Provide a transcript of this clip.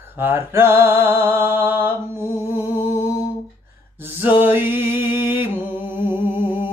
Χαρά μου, ζωή μου.